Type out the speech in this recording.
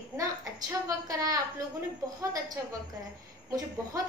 इतना अच्छा वर्क करा है आप लोगों ने, बहुत अच्छा वर्क करा है, मुझे बहुत।